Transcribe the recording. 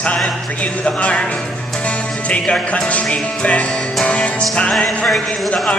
Time for you, the army, to take our country back. It's time for you, the army.